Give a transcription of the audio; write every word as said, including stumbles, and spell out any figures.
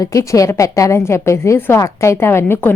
చీర పెట్టాలని చెప్పేసి. సో అక్క అయితే అవన్నీ.